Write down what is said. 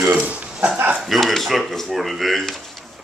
New instructor for today.